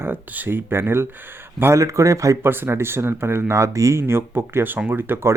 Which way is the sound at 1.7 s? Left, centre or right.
Right.